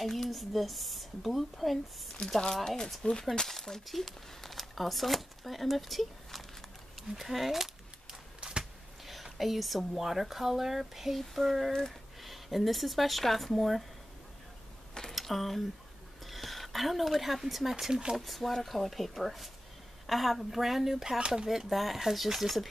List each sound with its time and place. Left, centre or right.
0.0 s speech: centre
2.5 s speech: centre
7.2 s a sound: centre
8.4 s a sound: right
9.4 s speech: centre
15.1 s speech: centre
18.1 s speech: centre
21.2 s speech: right
21.6 s speech: centre